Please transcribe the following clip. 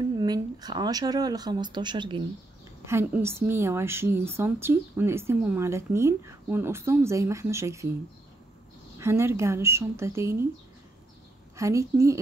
من 10 ل15 جنيه. هنقيس 120 سنتي ونقسمهم على 2 ونقصهم زي ما إحنا شايفين. هنرجع للشنطة تاني، هنتني.